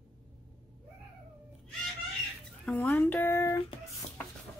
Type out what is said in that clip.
I wonder.